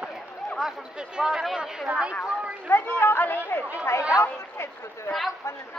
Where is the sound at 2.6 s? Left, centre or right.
Left.